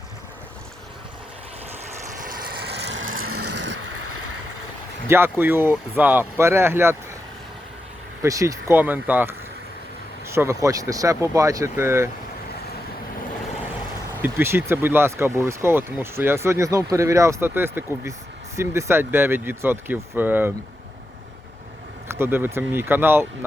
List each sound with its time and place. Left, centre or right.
2.1 s vehicle: right
3.6 s vehicle: right
5.0 s speech: centre
8.2 s speech: centre
14.2 s speech: centre
22.1 s speech: centre